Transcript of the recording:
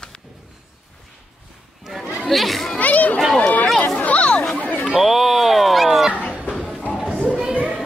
Lig. Oh.